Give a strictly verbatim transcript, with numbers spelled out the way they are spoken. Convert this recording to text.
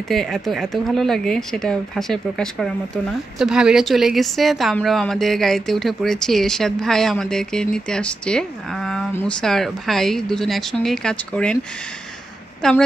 এত এত ভালো লাগে সেটা ভাষায় প্রকাশ করার মতো না। তো ভাবিরা চলে গেছে, তা আমরাও আমাদের গাড়িতে উঠে পড়েছি। এরশাদ ভাই আমাদেরকে নিতে আসছে, মুসার ভাই, দুজন একসঙ্গেই কাজ করেন। তো আমরা।